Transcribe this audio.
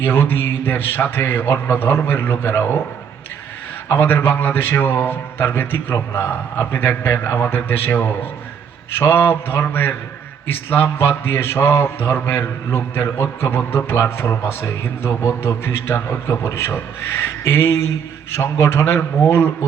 ইহুদিদের সাথে অন্য ধর্মের লোকেরাও, আমাদের বাংলাদেশেও তার ব্যতিক্রম না। আপনি দেখবেন আমাদের দেশেও সব ধর্মের, ইসলাম বাদ দিয়ে সব ধর্মের লোকদের ঐক্যবদ্ধ প্ল্যাটফর্ম আছে, হিন্দু, বৌদ্ধ, খ্রিস্টান ঐক্য পরিষদ। এই সংগঠনের মূল